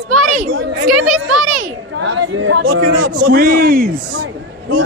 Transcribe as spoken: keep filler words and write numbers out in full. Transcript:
Body! Scoop his body! Lock it up. Squeeze!